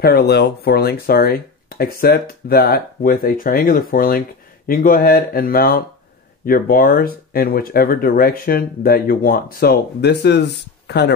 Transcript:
Parallel 4-link, sorry, except that with a triangular 4-link, you can go ahead and mount your bars in whichever direction that you want. So this is kind of